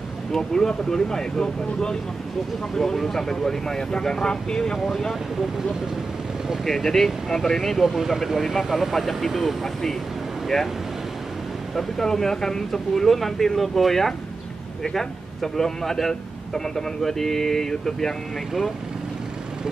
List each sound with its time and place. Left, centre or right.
0.3 s speech: centre
2.7 s a man's voice: centre
4.7 s speech: centre
6.6 s a man's voice: centre
9.6 s a man's voice: centre
11.7 s a man's voice: centre